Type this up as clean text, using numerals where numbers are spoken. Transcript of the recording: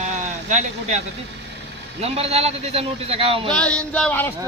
झाले कुठे आता ती नंबर झाला तर त्याचा नोटीचा गावामध्ये. जय हिंद, जय महाराष्ट्र.